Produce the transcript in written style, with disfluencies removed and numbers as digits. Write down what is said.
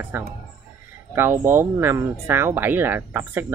Xong. Câu 4, 5, 6, 7 là tập xác.